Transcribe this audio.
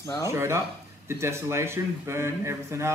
Showed up, the desolation, burned everything up.